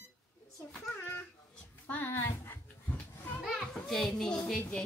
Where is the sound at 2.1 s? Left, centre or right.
Left.